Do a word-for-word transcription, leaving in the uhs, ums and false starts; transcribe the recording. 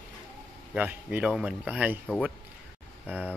Rồi video mình có hay hữu ích à,